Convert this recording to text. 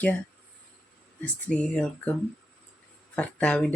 സ്ത്രീകൾക്കും ഭർത്താവിന്റെ.